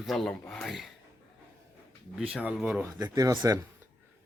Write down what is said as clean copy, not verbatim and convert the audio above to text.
পারলাম ভাই, বিশাল বড়, দেখতে পাচ্ছেন।